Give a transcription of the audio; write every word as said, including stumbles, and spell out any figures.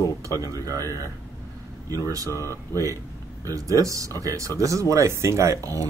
What plugins we got here? Universal, wait, there's this? Okay, so this is what I think I own.